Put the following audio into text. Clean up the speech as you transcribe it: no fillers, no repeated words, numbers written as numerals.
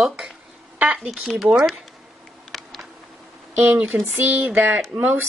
Look at the keyboard, and you can see that most